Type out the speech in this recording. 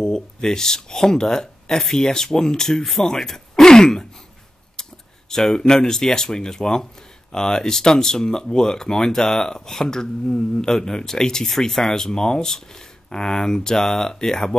This Honda FES 125, so known as the Estwing as well. It's done some work, mind. It's 83,000 miles, and it had